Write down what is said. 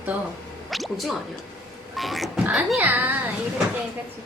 나 오징어 아니야? 아니야, 이렇게 해가지고.